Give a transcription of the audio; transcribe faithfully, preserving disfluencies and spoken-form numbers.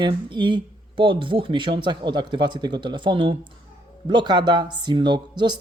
I po dwóch miesiącach od aktywacji tego telefonu blokada SIM-lock została.